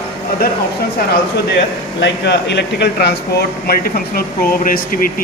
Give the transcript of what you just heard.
Other options are also there, like electrical transport, multifunctional probe, resistivity,